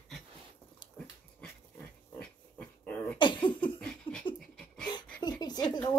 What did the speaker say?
You're doing the